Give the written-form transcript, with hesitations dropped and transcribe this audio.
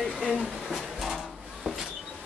In.